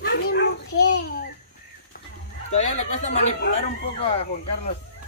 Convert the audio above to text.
Mi mujer. Todavía le cuesta manipular un poco a Juan Carlos.